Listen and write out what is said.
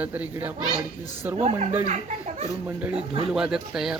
तर इकडे आपल्या वाडीतली सर्व मंडळी, तरुण मंडळी, ढोलवादक तयार.